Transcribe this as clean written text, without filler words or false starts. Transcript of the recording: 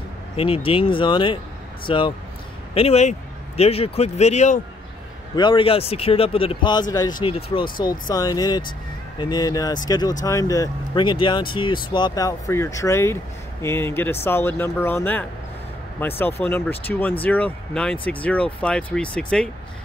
Any dings on it. So anyway, there's your quick video. We already got it secured up with a deposit. I just need to throw a sold sign in it and then schedule a time to bring it down to you, swap out for your trade, and get a solid number on that. My cell phone number is 210-960-5368.